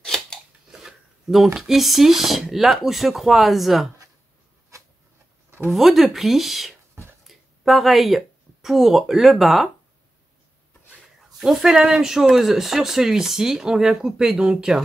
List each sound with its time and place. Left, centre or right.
0.0 s scissors: centre
0.7 s shuffling cards: centre
1.5 s speech: centre
4.7 s a sound: right
5.7 s speech: centre
7.2 s a sound: centre
8.6 s speech: centre
11.3 s speech: centre